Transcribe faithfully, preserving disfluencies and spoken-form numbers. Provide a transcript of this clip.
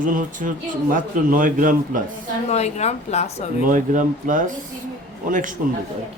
ওজন হচ্ছে হচ্ছে মাত্র নয় গ্রাম প্লাস। নয় গ্রাম প্লাস হবে। নয় গ্রাম প্লাস, অনেক সুন্দর আর কি।